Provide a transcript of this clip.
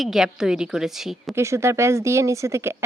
Gap তৈরি করেছি। সুতার প্যাচ দিয়ে নিচে থেকে।